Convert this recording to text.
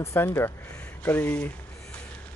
Fender. Got a